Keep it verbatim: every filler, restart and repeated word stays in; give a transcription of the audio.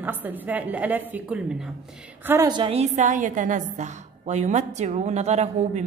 أصل الفعل الألف في كل منها. خرج عيسى يتنزه ويمتع نظره.